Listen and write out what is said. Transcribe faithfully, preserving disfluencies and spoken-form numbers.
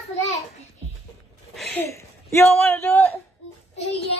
For that. You don't want to do it? Yeah.